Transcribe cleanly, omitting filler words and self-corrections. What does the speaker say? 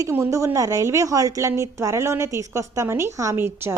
ముందు ఉన్న రైల్వే హాల్ట్లన్నీ త్వరలోనే తీసుకొస్తామని హామీ ఇచ్చారు.